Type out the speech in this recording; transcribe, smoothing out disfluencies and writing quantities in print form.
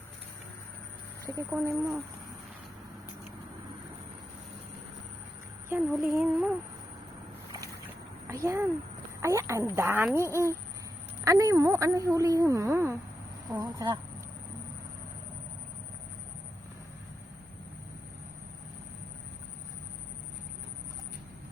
Sige, kunin mo. Yan, hulihin mo. Ayan. Ayan, ang dami eh. Ano mo? Ano hulihin mo? Oo, tara.